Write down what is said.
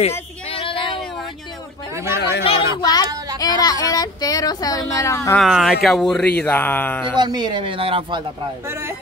Primera vez ahora. Pero igual era entero, o sea, no era mucho. Ay, qué aburrida. Igual mire, una gran falda trae.